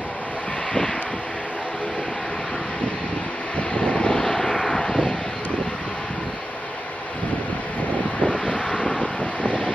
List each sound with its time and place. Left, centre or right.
3.5 s vehicle: left
4.2 s vehicle: centre
8.2 s vehicle: left
9.2 s vehicle: left